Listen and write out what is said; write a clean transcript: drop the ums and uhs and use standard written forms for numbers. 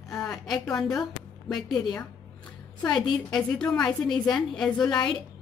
act on the bacteria. So azithromycin is an azalide.